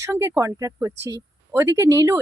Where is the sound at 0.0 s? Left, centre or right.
Right.